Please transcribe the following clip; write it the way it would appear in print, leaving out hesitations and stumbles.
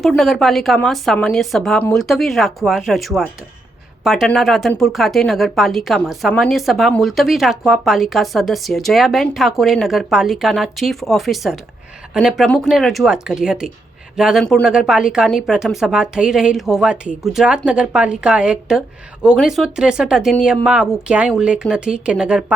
નગરપાલિકામાં સામાન્ય સભા મુલતવી રાખવા રજૂઆત. પાટણના રાધનપુર ખાતે નગરપાલિકામાં સામાન્ય સભા મુલતવી રાખવા પાલિકા સદસ્ય જયાબેન ઠાકોરે નગરપાલિકાના ચીફ ઓફિસર અને પ્રમુખને રજૂઆત કરી હતી. રાધનપુર નગરપાલિકાની પ્રથમ સભા થઈ રહેલ હોવાથી ગુજરાત નગરપાલિકા એક્ટ 1963 અધિનિયમમાં આવું ક્યાંય ઉલ્લેખ નથી કે.